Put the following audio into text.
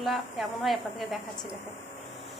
কেমন হয় আপনাদেরকে দেখাচ্ছি, দেখেন।